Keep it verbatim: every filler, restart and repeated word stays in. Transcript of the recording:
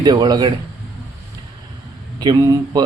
ಇದೆ ಒಳಗಡೆ ಕೆಂಪು.